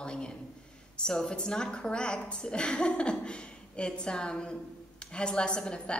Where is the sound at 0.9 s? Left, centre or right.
Centre.